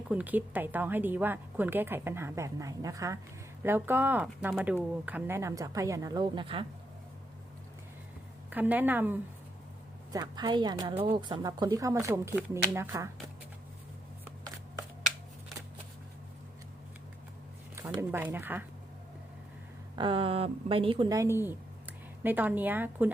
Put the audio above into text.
คุณคิดไต่ตองให้ดีว่าควรแก้ไขปัญหาแบบไหนนะคะ แล้วก็เรามาดูคำแนะนำจากไพ่ยานาโลกนะคะ คำแนะนำ จากไพ่ยานาโลกสำหรับคนที่เข้ามาชมคลิปนี้นะคะ ขอหนึ่งใบนะคะ ใบนี้คุณได้นี่ ในตอนนี้คุณ